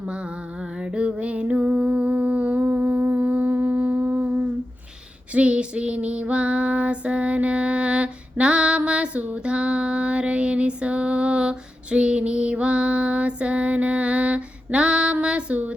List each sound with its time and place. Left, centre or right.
0.0 s music: right
5.3 s female singing: right